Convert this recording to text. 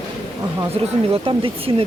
Ага, зрозуміло. Там, де ціни.